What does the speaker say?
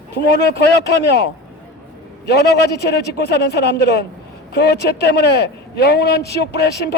부모를 거역하며 여러 가지 죄를 짓고 사는 사람들은 그 죄 때문에 영원한 지옥불의 심판.